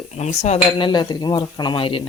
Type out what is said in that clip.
നമ്മൾ സാധാരണ എല്ലാത്തിലേക്കും വറക്കണ മാതിരി തന്നെ.